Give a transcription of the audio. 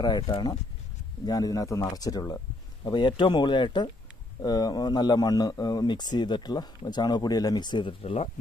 ആയിട്ടാണ് ഞാനിതിനകത്ത് നിറച്ചിട്ടുള്ളത്. അപ്പോൾ ഏറ്റവും മുകളിലായിട്ട് നല്ല മണ്ണ് മിക്സ് ചെയ്തിട്ടുള്ള ചാണകപ്പൊടിയെല്ലാം മിക്സ് ചെയ്തിട്ടുള്ള.